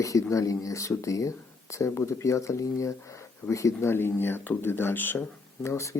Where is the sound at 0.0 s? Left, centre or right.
Left.